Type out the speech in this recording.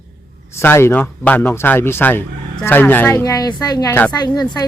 ไส้เนาะบ้านน้องชายมีไส้ จ้า ไส้ใหญ่ ไส้ใหญ่ไส้ใหญ่ ครับ ไส้เงินไส้